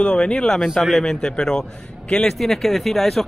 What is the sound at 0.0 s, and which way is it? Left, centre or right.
Speech, centre.